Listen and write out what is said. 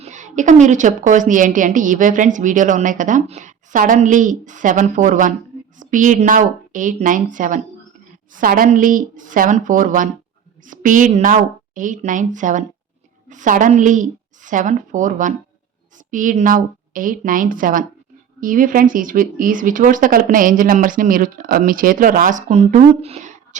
ఇక మీరు చెప్పుకోవాల్సింది ఏంటి అంటే ఇవే ఫ్రెండ్స్, వీడియోలో ఉన్నాయి కదా. Suddenly 741, speed now 897, suddenly 741, speed now 897, suddenly 741, speed now 897. ఇవి ఫ్రెండ్స్, ఈ స్విచ్ బోర్డ్స్తో కలిపిన ఏంజిల్ నెంబర్స్ని మీరు మీ చేతిలో రాసుకుంటూ.